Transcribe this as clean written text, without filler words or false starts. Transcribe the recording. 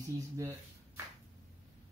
This is the